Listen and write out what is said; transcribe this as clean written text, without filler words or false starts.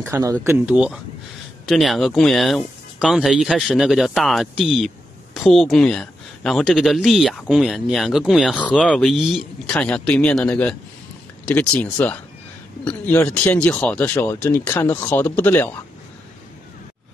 看到的更多。这两个公园，刚才一开始那个叫大地坡公园，然后这个叫丽雅公园，两个公园合二为一。你看一下对面的这个景色，要是天气好的时候，这里看的好的不得了啊。